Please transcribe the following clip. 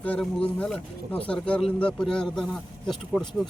ಕಾರ್ಯ ಮುಗಿದ ಮೇಲೆ ನಾವು ಸರ್ಕಾರದಿಂದ ಪರಿಹಾರ ಧನ ಎಷ್ಟು ಕೊಡಿಸ್ಬೇಕು.